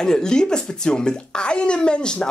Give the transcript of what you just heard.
Eine Liebesbeziehung mit einem Menschen.